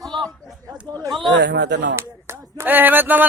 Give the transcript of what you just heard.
হেমায়তের নামা। এ হেমায়ত মামা।